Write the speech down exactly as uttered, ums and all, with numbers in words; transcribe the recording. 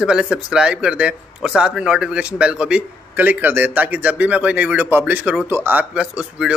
पहले सब्सक्राइब कर दें और साथ में नोटिफिकेशन बेल को भी क्लिक कर दें, ताकि जब भी मैं कोई नई वीडियो पब्लिश करूँ तो आपके पास उस वीडियो।